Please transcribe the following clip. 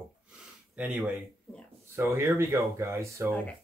Anyway, Yeah. So here we go, guys. So Okay.